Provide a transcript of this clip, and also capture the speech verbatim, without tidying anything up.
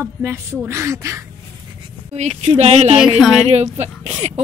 अब मैं सो रहा था तो एक चुड़ैल आ गई मेरे ऊपर।